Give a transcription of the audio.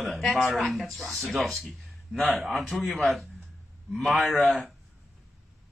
Myron That's right, that's right. Sadovsky. No, I'm talking about Myra.